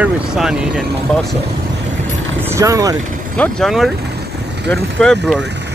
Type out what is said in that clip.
Very sunny in Mombasa. It's January, not January, we're in February.